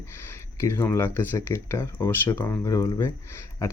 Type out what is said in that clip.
কীরকম লাগতেছে কেকটা অবশ্যই কমেন্ট করে বলবে। আর।